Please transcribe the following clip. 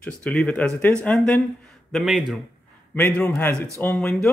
Just to leave it as it is. And then the maidroom. Maidroom has its own window.